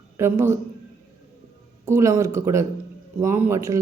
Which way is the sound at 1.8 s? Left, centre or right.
Centre.